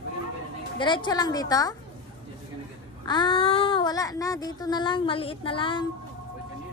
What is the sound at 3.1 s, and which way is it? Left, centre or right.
Speech, centre.